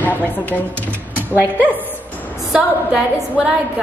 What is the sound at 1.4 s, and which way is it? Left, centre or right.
A woman's voice, right.